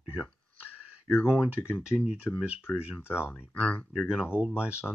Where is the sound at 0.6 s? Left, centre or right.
Left.